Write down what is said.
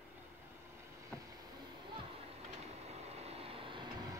(no speech)